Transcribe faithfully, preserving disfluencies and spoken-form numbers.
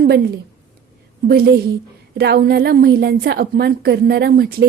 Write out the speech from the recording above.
बनले. भलेही रावणाला महिलांचा अपमान करणारा म्हटले.